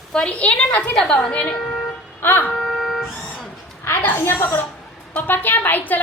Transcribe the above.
ફરી એને નથી દબાવવાનું એને. હા, આ અહીંયા પકડો. પપ્પા ક્યાં બાઈક ચલાવે?